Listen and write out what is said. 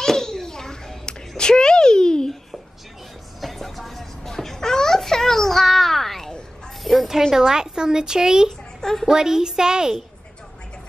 Tree! I want to turn the lights. You want to turn the lights on the tree? What do you say?